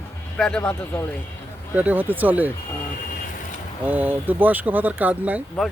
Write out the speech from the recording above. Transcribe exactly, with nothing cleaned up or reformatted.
পেটে ভাতে চলে। পেটে ভাতে চলে। ও, তো বয়স্ক ভাতার কার্ড নাই?